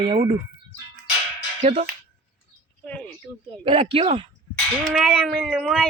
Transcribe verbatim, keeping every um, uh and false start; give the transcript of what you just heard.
અહીંયા ઉડું કે તો પેલા કયો. હું મારા મનનો મોર.